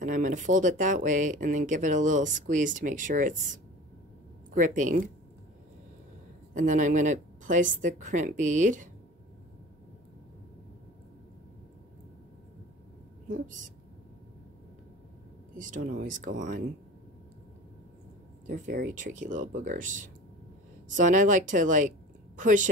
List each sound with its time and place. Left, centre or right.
0.0 s speech: right
4.6 s speech: right
6.5 s speech: right
13.3 s speech: right
15.5 s speech: right
18.5 s speech: right